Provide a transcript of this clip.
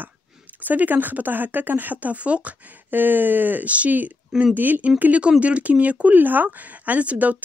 صافي كنخبطها هكا، كنحطها فوق شي منديل. يمكن لكم ديروا الكمية كلها عاد تبداو.